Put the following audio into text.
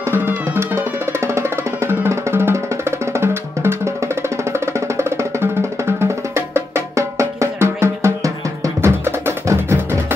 Give that a break.